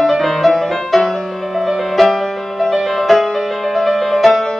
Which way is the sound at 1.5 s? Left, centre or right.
Centre.